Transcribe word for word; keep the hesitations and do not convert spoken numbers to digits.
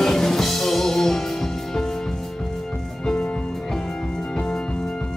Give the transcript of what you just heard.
Soul.